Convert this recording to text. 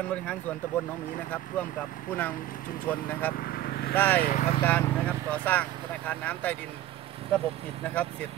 บริหารส่วนตำบลหนองหมีนะครับ ร่วมกับผู้นำชุมชนนะครับ ได้ทำการนะครับก่อสร้างธนาคารน้ำใต้ดิน ระบบปิดนะครับเสร็จ